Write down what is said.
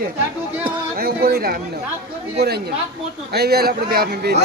અહીં ઉભો રહી આમને, ઉભો રહી અહીંયા. અહીં વેલ આપણે બે આપી બે.